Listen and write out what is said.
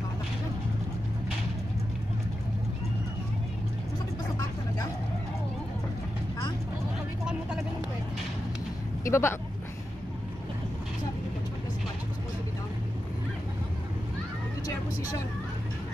Bahala ka dyan. Masakit ba sa back talaga? Ha? Pag-itukan mo talaga ng pwede. Ibaba. Sabi ni Coach, pag squat, she was supposed to be down. Into chair position.